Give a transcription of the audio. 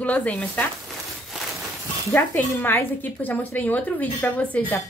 Guloseimas, tá? Já tenho mais aqui, porque eu já mostrei em outro vídeo pra vocês da